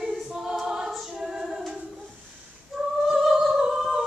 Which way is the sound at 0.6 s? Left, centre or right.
Centre.